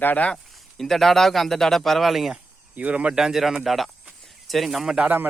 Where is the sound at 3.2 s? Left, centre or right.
Centre.